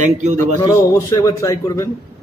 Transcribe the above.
Thank you Debashis. আপনারাও অবশ্যই একবার ট্রাই করবেন।